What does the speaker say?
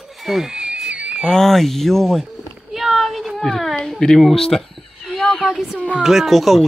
Aj, joj. Ja, vidi mali. Vidim usta. Ja, kakvi su mali. Gle kolika.